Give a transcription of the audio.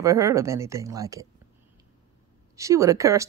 Heard of anything like it. She would have cursed.